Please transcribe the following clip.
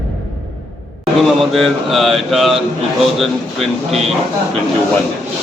এখন আমাদের এটা 2020-21।